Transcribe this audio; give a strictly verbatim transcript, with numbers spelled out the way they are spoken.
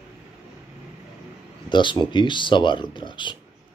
दस मुखी सवा रुद्राक्ष।